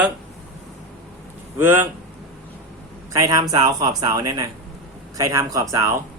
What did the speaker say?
เวิ้ง ใครทำเสาขอบเสาเนี่ยนะ ใครทำขอบเสา